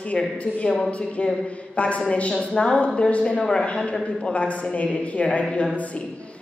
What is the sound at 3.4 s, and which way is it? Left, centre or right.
Speech, centre.